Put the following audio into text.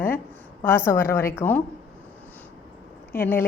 வாசம் வர்ற வரைக்கும் எண்ணெயில்.